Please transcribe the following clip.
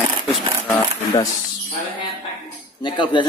Terus para bondas. Nyekel biasa.